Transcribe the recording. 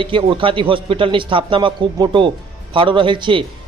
તરીકે ઓળખાતી હોસ્પિટલની સ્થાપનામાં ખૂબ મોટો ફાળો રહેલ છે.